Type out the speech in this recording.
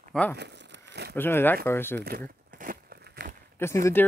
Wow. Wasn't really that close to the deer. Guessing the deer.